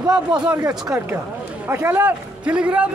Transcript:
Va bozorga chiqarkan. Akalar, Telegram.